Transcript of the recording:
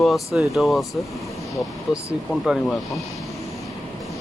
আছে, এটাও আছে। ভাবতেছি কোনটা নিব এখন।